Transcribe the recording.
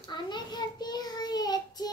অনেক হ্যাপি হয়েছে।